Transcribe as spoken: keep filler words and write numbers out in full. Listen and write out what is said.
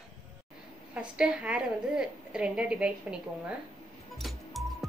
First ஹேரை வந்து ரெண்டாக டிவைட் பண்ணிக்கோங்க.